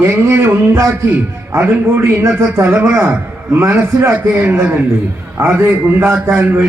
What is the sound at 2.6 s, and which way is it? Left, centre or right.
A man's voice, right.